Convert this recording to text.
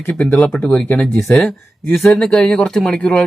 പിന്തള്ളപ്പെട്ടു പോയിരിക്കുകയാണ് ജിസേൽ. ജിസേലിന് കഴിഞ്ഞ കുറച്ച് മണിക്കൂറുകളായിട്ട്.